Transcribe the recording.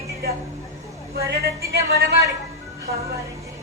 മരണത്തിന്റെ മണമാണ് ആ മരത്തിൽ.